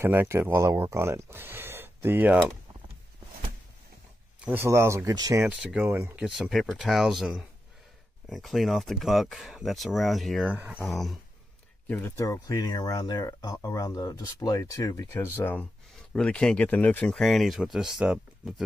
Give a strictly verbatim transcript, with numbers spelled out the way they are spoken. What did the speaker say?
Connected while I work on it. The uh, this allows a good chance to go and get some paper towels and and clean off the guck that's around here. Um, give it a thorough cleaning around there, uh, around the display too, because um, really can't get the nooks and crannies with this uh, with this.